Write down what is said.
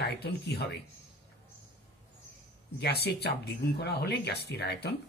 আয়তন কি হবে? গ্যাসের চাপ দ্বিগুণ করা হলে গ্যাসটির আয়তন।